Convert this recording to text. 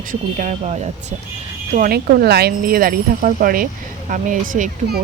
120 টাকায় পাওয়া যাচ্ছে। তো অনেকক্ষণ লাইন দিয়ে দাঁড়িয়ে থাকার পরে আমি এসে একটু।